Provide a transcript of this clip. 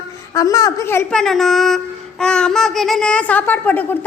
அம்மாவுக்கு ஹெல்ப் பண்ணணும். அம்மாவுக்கு என்னென்ன சாப்பாடு போட்டு கொடுத்தா.